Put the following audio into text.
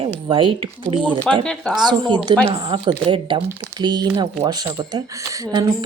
White ಪುಡಿ ಇರುತ್ತೆ. So ಇದನ್ನು ಹಾಕಿದ್ರೆ ಡಂಪ್ ಕ್ಲೀನಾಗಿ ವಾಶ್ ಆಗುತ್ತೆ. ನಾನು.